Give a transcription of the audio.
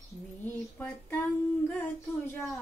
मी पतंग तुझ्या.